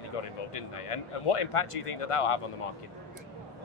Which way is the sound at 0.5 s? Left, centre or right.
Left.